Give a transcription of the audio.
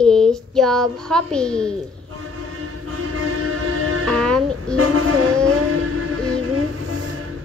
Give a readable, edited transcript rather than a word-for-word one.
Is your hobby? I'm interested in.